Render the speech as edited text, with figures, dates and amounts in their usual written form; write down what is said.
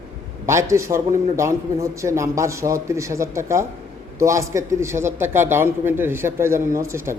বাইকটির সর্বনিম্ন down payment হচ্ছে নাম্বার সহ 30,000 টাকা। তো আজকে 30,000 টাকা ডাউন পেমেন্টের হিসাবটাই জানানোর চেষ্টা।